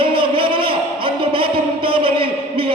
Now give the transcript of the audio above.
వేళలా అందుబాటు ఉంటామని మీ.